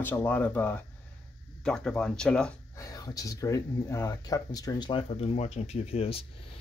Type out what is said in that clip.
A lot of Dr. Von Chilla, which is great. And Captain Strange Life, I've been watching a few of his.